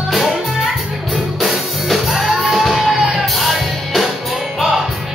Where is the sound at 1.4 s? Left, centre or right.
Centre.